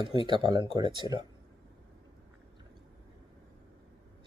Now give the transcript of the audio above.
ভূমিকা পালন করেছিল।